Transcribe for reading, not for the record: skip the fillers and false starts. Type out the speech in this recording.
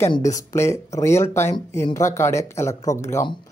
Can display real-time intracardiac electrogram